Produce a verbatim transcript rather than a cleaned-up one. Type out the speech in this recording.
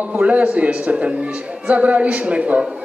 Leży jeszcze ten miś. Zabraliśmy go.